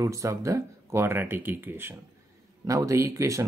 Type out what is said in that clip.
Roots of the quadratic equation. Now the equation